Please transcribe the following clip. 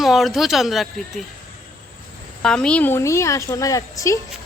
অর্ধচন্দ্রাকৃতি। আমি, মনি আর সোনা যাচ্ছি।